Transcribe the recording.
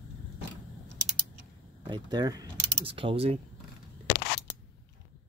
Right there, it's closing.